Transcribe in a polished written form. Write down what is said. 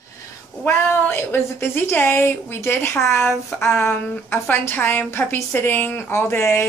Well, it was a busy day. We did have a fun time puppy sitting all day.